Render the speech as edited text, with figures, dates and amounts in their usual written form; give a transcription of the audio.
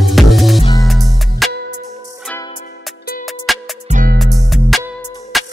(no speech)